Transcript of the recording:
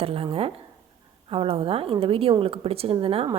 எடுத்துடலாங்க. அவ்வளவுதான். இந்த வீடியோ உங்களுக்கு பிடிச்சிருந்ததுன்னா.